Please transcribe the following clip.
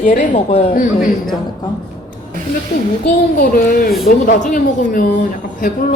얘를 먹어야 되지 않을까? 근데 또 무거운 거를 너무 나중에 먹으면 약간 배불러.